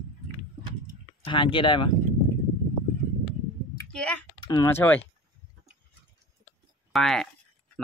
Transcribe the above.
បង្ហាញគេដែរមក ជា មកជួយប៉ែ។